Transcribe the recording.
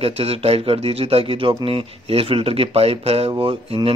अच्छे से टाइट कर दीजिए ताकि जो अपनी एयर फिल्टर की पाइप है वो इंजन।